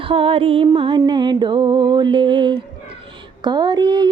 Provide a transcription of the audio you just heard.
હરિ મન ડોલે. કરી.